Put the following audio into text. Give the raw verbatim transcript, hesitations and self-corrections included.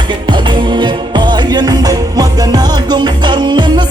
അറിഞ്ഞ് ആര്യന്റെ മകനാകും കർണന്.